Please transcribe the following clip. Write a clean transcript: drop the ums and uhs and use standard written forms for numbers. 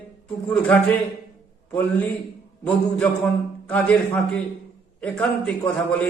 পুকুর ঘাটে, পল্লী বধূ যখন কাজের ফাঁকে একান্তে কথা বলে।